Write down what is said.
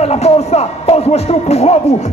Pela força, pois o estupro roubo.